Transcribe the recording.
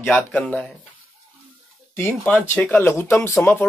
ज्ञात करना है। 3, 5, 6 का लघुत्तम समपरिमाण।